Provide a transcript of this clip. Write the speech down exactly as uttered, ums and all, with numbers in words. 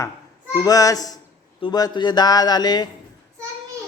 तू बस, तू बस. तुझे दहा झाले.